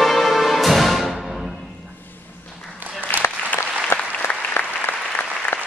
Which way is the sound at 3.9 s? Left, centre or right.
Left.